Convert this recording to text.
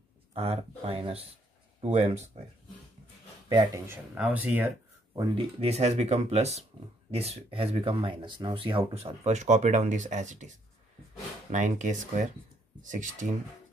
R minus 2m square. Pay attention. Now see here, only this has become plus, this has become minus. Now see how to solve. First copy down this as it is. 9k square 16.